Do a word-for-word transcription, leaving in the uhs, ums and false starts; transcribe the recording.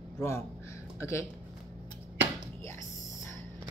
Wrong. Okay? Yes.